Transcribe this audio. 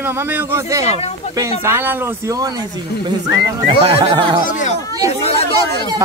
Mi mamá me dio un consejo. Pensá en las lociones, pensá en las lociones.